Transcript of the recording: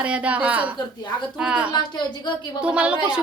मर्यादा हा. व्यसन करते अगं, थोडी तरी लाज ठेवायची ग की बाबा नवरा तुम्हाला नको. आहे.